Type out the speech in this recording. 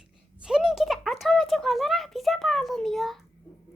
Seninki de otomatik olarak bize bağlanıyor.